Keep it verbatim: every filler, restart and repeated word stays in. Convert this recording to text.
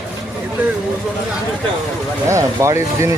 হ্যাঁ, বাড়ির জিনিস।